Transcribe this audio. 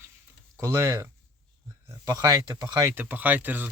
Коли пахайте, пахайте, пахайте, результат.